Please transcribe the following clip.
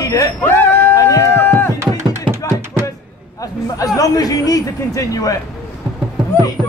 It. And you continue to strike for us as long as you need to continue it. And beat the